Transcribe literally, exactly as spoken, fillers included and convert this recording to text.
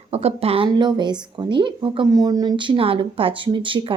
ఒక ప్యాన్లో వేసుకొని ఒక మూడు నుంచి నాలుగు పచ్చిమిర్చి.